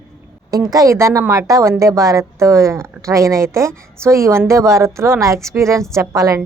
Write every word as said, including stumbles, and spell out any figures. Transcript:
ఇంకా ఇదన్నమాట వందే భారత్ ట్రైన్ అయితే. సో ఈ వందే భారత్లో నా ఎక్స్పీరియన్స్ చెప్పాలంటే.